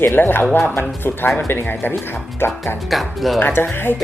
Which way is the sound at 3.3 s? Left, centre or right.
Left.